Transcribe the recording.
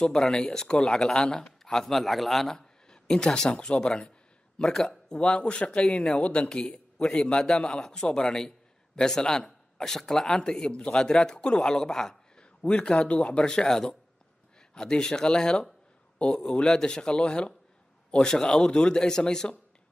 Soo baranay iskool lacag la-aan ah, caafimaad lacag la-aan ah, intaasaan kusoo baranay. Marka waan u shaqaynaynaa wadankii wixii maadaama aan wax kusoo baranay beesa la-aan, shaqa la-aanta iyo muqaadaraadka kulli waxaa looga baxaa wiilka hadduu waxbarasho aado, haddii shaqo la helo oo awlaadda shaqo loo helo oo shaqo abuur dowladda ay samayso.